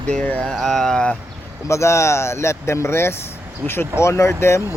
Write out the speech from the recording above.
Kumbaga, let them rest. We should honor them.